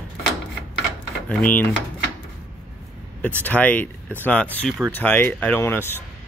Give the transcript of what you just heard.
I mean, it's tight. It's not super tight. I don't want to